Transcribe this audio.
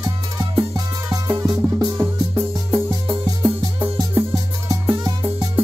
(no speech)